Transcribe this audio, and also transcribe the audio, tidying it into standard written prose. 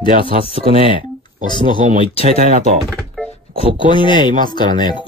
では早速ね、オスの方も行っちゃいたいなと。ここにね、いますからね、こ